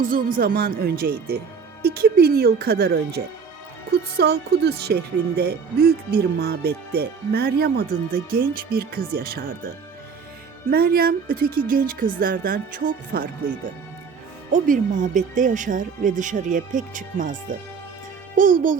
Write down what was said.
Uzun zaman önceydi. 2000 yıl kadar önce. Kutsal Kudüs şehrinde büyük bir mabette Meryem adında genç bir kız yaşardı. Meryem öteki genç kızlardan çok farklıydı. O bir mabette yaşar ve dışarıya pek çıkmazdı. Bol bol